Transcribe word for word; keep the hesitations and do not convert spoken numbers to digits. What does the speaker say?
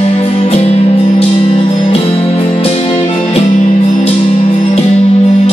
(no speech)